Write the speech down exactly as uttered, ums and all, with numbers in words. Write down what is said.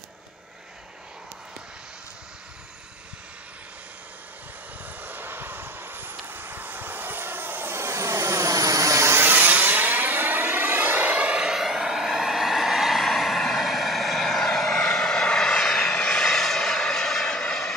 (no speech)